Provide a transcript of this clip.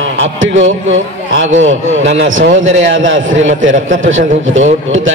ಅಪ್ಪಿಗೂ ಹಾಗೂ ನನ್ನ ಸಹೋದರಿಯಾದ ಶ್ರೀಮತಿ ರತ್ನಪ್ರಶಾಂತ್ ದೊಡ್ಡ.